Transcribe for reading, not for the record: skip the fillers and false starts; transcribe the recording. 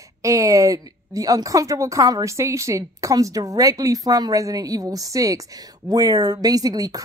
And the uncomfortable conversation comes directly from Resident Evil 6, where basically